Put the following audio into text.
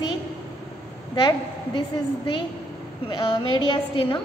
See that this is the mediastinum.